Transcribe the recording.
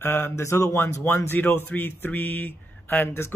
There's other ones, 1033, and there's